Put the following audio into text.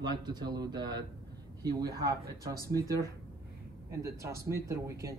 I'd like to tell you that here we have a transmitter. In the transmitter we can